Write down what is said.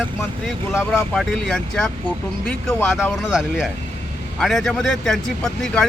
मंत्री गुलाबराव पाटील यांच्या कौटुंबिक वादावरनं झालेली आहे आणि याच्यामध्ये त्यांची पत्नी गाडी.